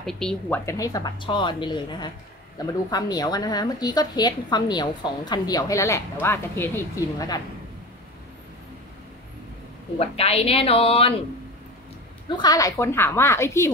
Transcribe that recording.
ไปตีหวดกันให้สะบัดช่อนไปเลยนะคะเรามาดูความเหนียวกันนะคะ เมื่อกี้ก็ test ความเหนียวของคันเดี่ยวให้แล้วแหละ แต่ว่าจะ test ให้อีกทีนึงแล้วกัน หวดไกลแน่นอน ลูกค้าหลายคนถามว่าเอ้ยพี่